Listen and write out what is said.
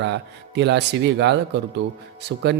तिला शिवीगाळ करतो. सुकन्या.